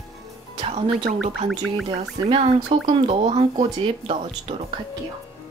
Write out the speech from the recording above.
자, 어느 정도 반죽이 되었으면 소금도 한 꼬집 넣어주도록 할게요.